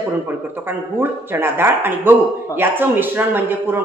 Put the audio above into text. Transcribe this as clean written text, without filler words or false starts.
पुरणपोळी करतो, कारण गूळ, चणा डाळ आणि गहू याचं मिश्रण म्हणजे पुरण.